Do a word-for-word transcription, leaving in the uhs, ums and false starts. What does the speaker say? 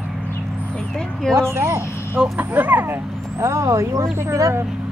Say thank you. What's that? Oh. Oh, you want to pick it up?